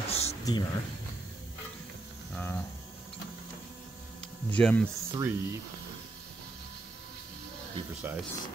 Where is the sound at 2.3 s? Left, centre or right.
Centre.